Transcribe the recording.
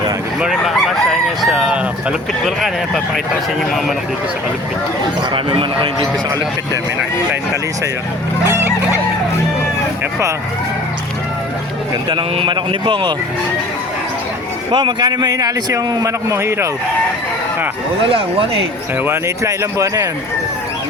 Good morning, mga kamats, sa inyo sa Calumpit, Bulacan. Ayan, papakita ko sa inyo yung mga manok dito sa Calumpit. Maraming manok ngayon dito sa Calumpit. Eh. May nakita tayong talisay. Oh. Ayan pa. Ganda ng manok ni Bong. Oh. Bong, magkano mo inalis yung manok mo, Hero? Ha? Una lang, 1.8. Eh, 1.8 lang. Ilang buwan na yan?